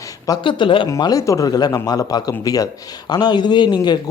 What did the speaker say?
பக்கத்தில் மலைத்தொடர்களை நம்மால் பார்க்க முடியாது. ஆனால் இதுவே நீங்கள்